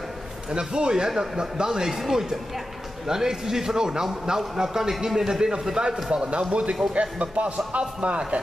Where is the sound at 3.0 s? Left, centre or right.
Centre.